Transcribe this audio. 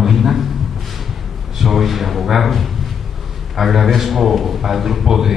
Molina, soy abogado. Agradezco al grupo de